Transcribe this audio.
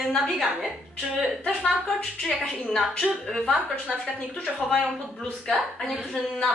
Na bieganie, czy też warkocz, czy jakaś inna? Czy warkocz na przykład niektórzy chowają pod bluzkę, a niektórzy na